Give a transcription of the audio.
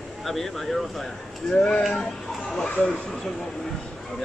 How are you, mate? You're all right, are you? Yeah, a lot better since I got this.